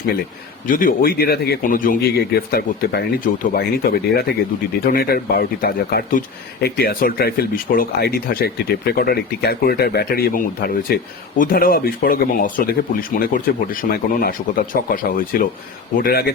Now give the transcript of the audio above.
মেলে। যদিও ওই ডেরা থেকে কোনো জঙ্গিকে গ্রেফতার করতে পারেনি যৌথ বাহিনী, তবে ডেরা থেকে দুটি ডেটোনেটর, 12টি তাজা কার্তুজ, একটি অ্যাসল্ট রাইফেল, বিস্ফোরক, আইডি থাসা একটি টেপ রেকর্ডার, একটি ক্যালকুলেটর, ব্যাটারি এবং উদ্ধার হয়েছে। উদ্ধার হওয়া বিস্ফোরক এবং অস্ত্র দেখে পুলিশ মনে করছে ভোটের সময় কোনো নাশকতার ছক কষা হয়েছিল। ভোটের আগে।